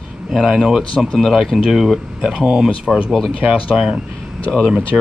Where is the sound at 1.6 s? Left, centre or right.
Centre.